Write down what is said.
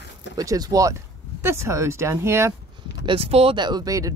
which is what this hose down here is for. That would be to